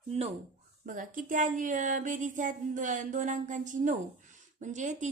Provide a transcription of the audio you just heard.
9. बघा, किती आली बेरीज ह्या दोन अंकांची? 9. म्हणजे.